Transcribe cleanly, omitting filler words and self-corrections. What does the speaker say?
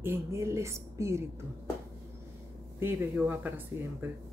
En el Espíritu. Vive Jehová para siempre.